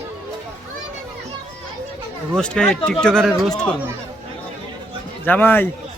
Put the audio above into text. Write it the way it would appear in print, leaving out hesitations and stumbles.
Roast খাই, টিকটকারের roast করবো জামাই।